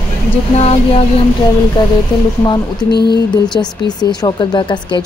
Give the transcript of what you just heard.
जितना आगे आगे हम ट्रैवल कर रहे थे, लुकमान उतनी ही दिलचस्पी से शौकत भाई का स्केच।